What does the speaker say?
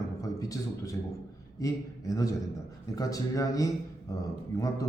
곱하기 빛의 속도 제곱이 에너지가 된다. 그러니까 질량이 융합도.